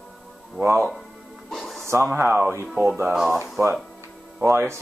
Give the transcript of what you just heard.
Well, somehow he pulled that off, but, well, I guess